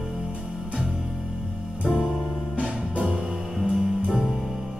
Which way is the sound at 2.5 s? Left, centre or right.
Right.